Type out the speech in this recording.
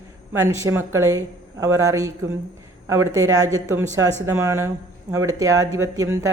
മനുഷ്യമക്കളെ അവർ അറിയിക്കും. അവിടുത്തെ രാജത്വം ശാശ്വതമാണ്. അവിടുത്തെ ആധിപത്യം.